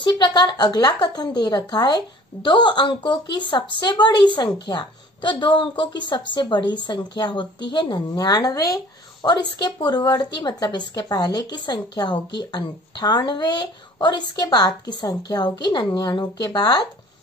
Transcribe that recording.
इसी प्रकार अगला कथन दे रखा है, दो अंकों की सबसे बड़ी संख्या। तो दो अंकों की सबसे बड़ी संख्या होती है 99 और इसके पूर्ववर्ती मतलब इसके पहले की संख्या होगी 98 और इसके बाद की संख्या होगी 99 के बाद।